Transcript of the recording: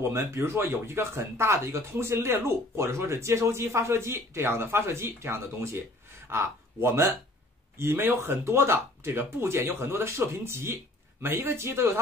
我们比如说有一个很大的一个通信链路，或者说是接收机、发射机这样的发射机这样的东西啊，我们里面有很多的这个部件，有很多的射频级，每一个级都有它。